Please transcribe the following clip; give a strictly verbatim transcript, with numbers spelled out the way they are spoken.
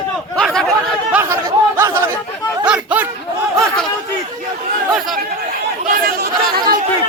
মার শালাকে, মার শালাকে, মার শালাকে, মার, মার, মার শালাকে, মার শালাকে।